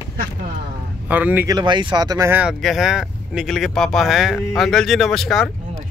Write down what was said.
और निखिल भाई साथ में हैं, आगे हैं, निखिल के पापा हैं। अंकल जी नमस्कार।